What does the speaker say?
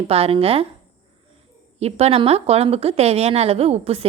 பாருங்கள். இப்போ நம்ம குழம்புக்கு தேவையான அளவு உப்பு.